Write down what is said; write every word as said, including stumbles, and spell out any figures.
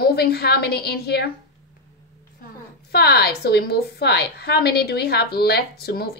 Moving how many in here? Five. Five. So we move five. How many do we have left to move